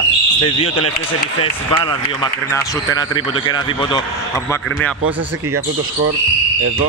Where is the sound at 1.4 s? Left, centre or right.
Centre.